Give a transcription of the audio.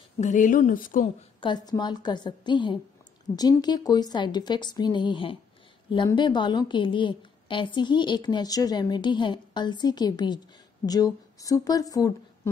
घरेलू नुस्खों का इस्तेमाल कर सकती हैं, जिनके कोई साइड इफ़ेक्ट्स भी नहीं हैं। लंबे बालों के लिए ऐसी ही एक नेचुरल रेमेडी है अलसी के बीज, जो सुपर फूड।